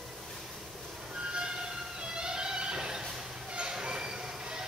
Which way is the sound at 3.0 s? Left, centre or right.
Centre.